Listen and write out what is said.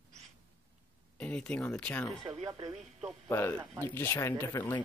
Anything on the channel. But you can just try a different link.